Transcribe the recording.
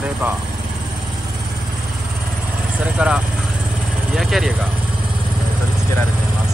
レバー、それからリアキャリアが取り付けられています。